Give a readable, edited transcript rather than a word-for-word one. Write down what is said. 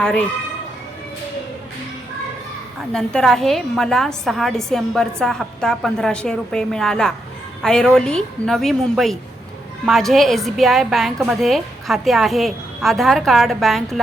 रे. नंतर आहे, मला 6 डिसेंबरचा हप्ता 1500 रुपये मिळाला. ऐरोली, नवी मुंबई. माझे SBI बँकमध्ये खाते आहे. आधार कार्ड बँकला.